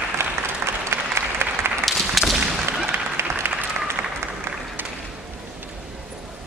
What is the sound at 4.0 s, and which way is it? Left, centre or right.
Applause, right.